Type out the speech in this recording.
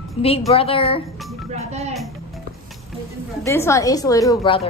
Big brother. Big brother. This one is little brother.